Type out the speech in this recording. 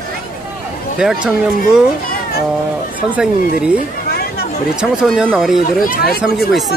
대학 청년부 선생님들이 우리 청소년 어린이들을 잘 섬기고 있습니다.